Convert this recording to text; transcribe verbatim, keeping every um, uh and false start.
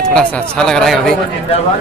थोड़ा सा अच्छा लग रहा है अभी।